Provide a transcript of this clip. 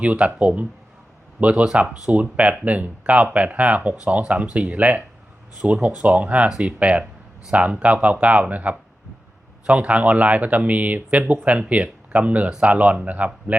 คิวตัดผม เบอร์โทรศัพท์ 0819856234 และ 0625483999 นะครับ ช่องทางออนไลน์ก็จะมี Facebook Fanpage กำเนิดซาลอนนะครับและ